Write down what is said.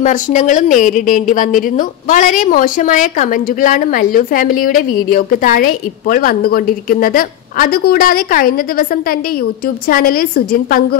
വിമർശനങ്ങളും നേരിടേണ്ടി വന്നിരുന്നു. വളരെ മോശമായ കമന്റുകളാണ് മല്ലു ഫാമിലിയുടെ വീഡിയോക്ക് താഴെ ഇപ്പോൾ വന്നുകൊണ്ടിരിക്കുന്നത്. അതുകൂടാതെ കഴിഞ്ഞ ദിവസം തന്റെ യൂട്യൂബ് ചാനലിൽ സുജിൻ പങ്കു